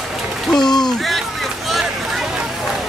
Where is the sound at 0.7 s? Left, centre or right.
Left.